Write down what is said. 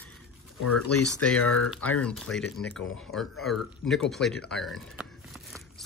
Or at least they are iron-plated nickel, or nickel-plated iron.